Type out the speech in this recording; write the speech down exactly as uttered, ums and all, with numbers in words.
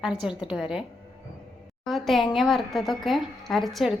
അരച്ചെടുത്തിട്ട് വരെ. അപ്പോൾ തേങ്ങ വറുത്തതൊക്കെ അരച്ചെടുത്ത്.